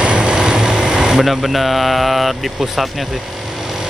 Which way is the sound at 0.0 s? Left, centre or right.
Right.